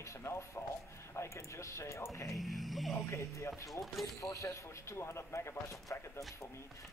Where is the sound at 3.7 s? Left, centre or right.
Centre.